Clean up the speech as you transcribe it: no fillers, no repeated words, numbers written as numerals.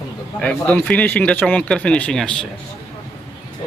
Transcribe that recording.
একদম ফিনিশিংটা চমৎকার ফিনিশিং আসছে।